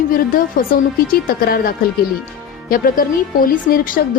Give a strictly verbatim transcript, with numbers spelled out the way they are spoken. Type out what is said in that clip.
विरुद्ध फसवणुकीची तक्रार दाखल केली. या प्रकरणी पोलीस निरीक्षक.